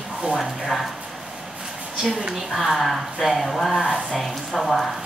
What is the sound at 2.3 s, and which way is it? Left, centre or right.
Speech, centre.